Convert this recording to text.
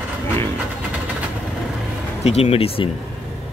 কী কী medicine?